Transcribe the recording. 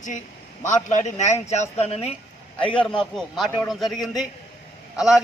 మాట్లాడి న్యాయం చేస్తానని అయ్యగారు మాకు మాట ఇవ్వడం జరిగింది. అలాగే.